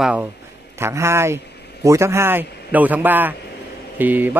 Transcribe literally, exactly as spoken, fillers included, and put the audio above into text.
Vào tháng hai, cuối tháng hai, đầu tháng ba thì bắt.